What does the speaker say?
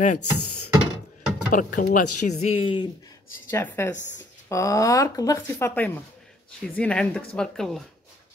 تبارك الله شي زين، شي تاع فاس، تبارك الله أختي فاطمة، شي زين عندك تبارك الله.